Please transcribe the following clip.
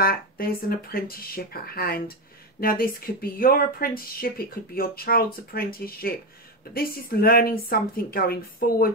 There's an apprenticeship at hand. Now, this could be your apprenticeship, it could be your child's apprenticeship, but this is learning something going forward.